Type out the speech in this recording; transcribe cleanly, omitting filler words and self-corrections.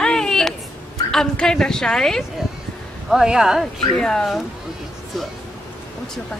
I'm kind of shy. Yeah. Oh yeah, true. Yeah. True. Okay, so What's your